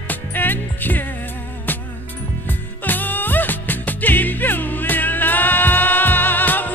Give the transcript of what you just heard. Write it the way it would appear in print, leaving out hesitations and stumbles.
And care. Oh, deep you in love.